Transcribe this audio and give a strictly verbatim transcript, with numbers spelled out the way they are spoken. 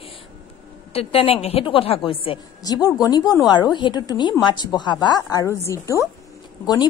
তেনেকে সেইটো কথা কৈছে। যিবোৰ গণিব নোৱাৰো, সেইটো তুমি মাচ বহাবা আৰু যিটো গণিব।